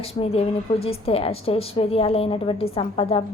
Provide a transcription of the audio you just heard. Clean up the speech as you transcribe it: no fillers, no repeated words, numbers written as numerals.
లక్ష్మీదేవిని పూజిస్తే అష్టైశ్వర్యాలైనటువంటి సంపద.